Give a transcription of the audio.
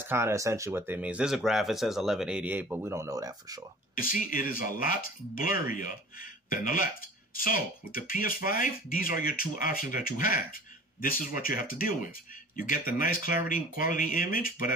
Kind of essentially what they mean. There's a graph. It says 1188, but we don't know that for sure. You see, it is a lot blurrier than the left. So with the PS5, these are your two options that you have. This is what you have to deal with. You get the nice clarity and quality image, but